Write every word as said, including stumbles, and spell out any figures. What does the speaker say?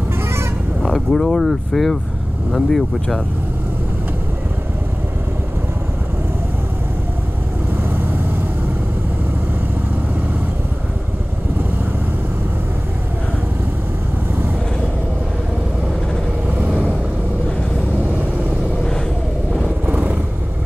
Good old fave Nandi Upachar.